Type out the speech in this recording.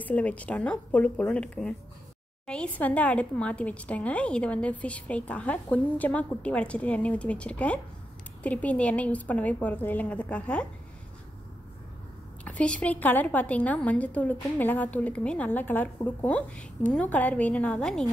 வச்சிட்டோன்னா பொழு பொழுன்னு இருக்குங்க. ரைஸ் வந்து அடுப்பு மாற்றி வச்சுட்டேங்க. இது வந்து ஃபிஷ் ஃப்ரைக்காக கொஞ்சமாக குட்டி வடைச்சிட்டு எண்ணெய் ஊற்றி வச்சுருக்கேன். திருப்பி இந்த எண்ணெய் யூஸ் பண்ணவே போகிறது இல்லைங்க. அதுக்காக fish fry colour பார்த்திங்கன்னா மஞ்சத்தூளுக்கும் மிளகாத்தூளுக்குமே நல்ல கலர் கொடுக்கும். இன்னும் கலர் வேணும்னா தான் நீங்கள்